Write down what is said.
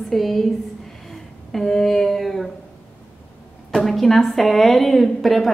Vocês. Estamos aqui na série.